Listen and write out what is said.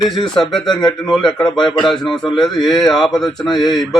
సభ్యత్వం కట్టిన వాళ్ళు ఎక్కడ భయపడాల్సిన అవసరం లేదు. ఏ ఆపద వచ్చినా, ఏ ఇబ్బంది.